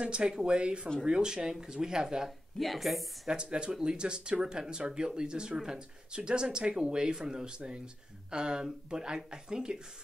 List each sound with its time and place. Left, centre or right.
0.0 s speech: right
2.6 s a woman's voice: centre
3.4 s speech: right